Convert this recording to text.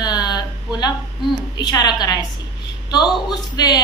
बोला, इशारा करा ऐसे। तो उस।